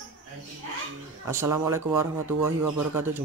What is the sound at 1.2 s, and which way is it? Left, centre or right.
Speech, centre.